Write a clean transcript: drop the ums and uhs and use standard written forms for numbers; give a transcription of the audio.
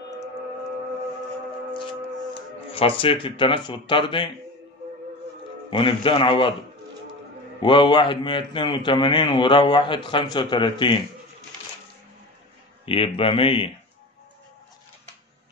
خاصية التناسب الطردي ونبدأ نعوضه. واو واحد 182 ورا واحد 35، يبقى 100.